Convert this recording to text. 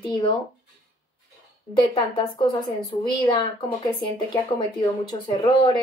De tantas cosas en su vida, como que siente que ha cometido muchos errores.